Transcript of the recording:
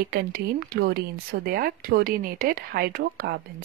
They contain chlorine, so they are chlorinated hydrocarbons.